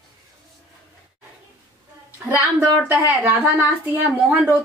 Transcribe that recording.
राम दौड़ता है, राधा नाचती है, मोहन रोता।